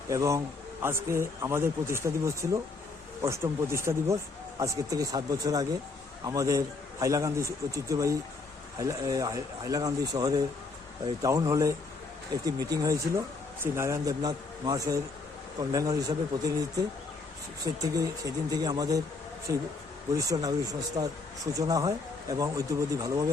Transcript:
এবং আজকে আমাদের প্রতিষ্ঠা দিবস ছিল, অষ্টম প্রতিষ্ঠা দিবস। আজকের থেকে 7 বছর আগে আমাদের হাইলাকান্দি ঐতিহ্যবাহী হাইলাকান্দি শহরের টাউন হলে একটি মিটিং হয়েছিল শ্রী নারায়ণ দেবনাথ মহাশয়ের কনভেনর হিসাবে প্রতিনিধিত্বে। সেদিন থেকে আমাদের সেই বরিষ্ঠ নাগরিক সংস্থার সূচনা হয় এবং অদ্যবধি ভালোভাবে।